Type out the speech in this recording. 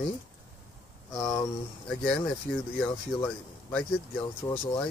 Again, if you liked it, throw us a like.